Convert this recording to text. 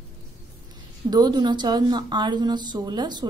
2 दूना 4 दूना 8 दूना 16, 16।